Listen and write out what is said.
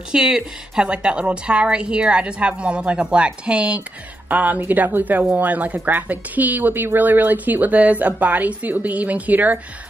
Cute. Has like that little tie right here. I just have one with like a black tank. You could definitely throw on like a graphic tee would be really, really cute with this. A bodysuit would be even cuter.